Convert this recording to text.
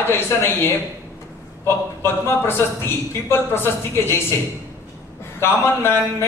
ऐसा नहीं है। पद्मा प्रशस्ति पीपल प्रशस्ति के जैसे कॉमन मैन में।